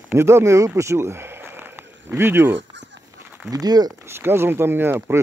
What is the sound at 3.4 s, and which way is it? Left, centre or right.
Speech, right.